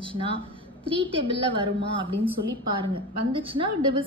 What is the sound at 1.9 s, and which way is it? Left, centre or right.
Speech, centre.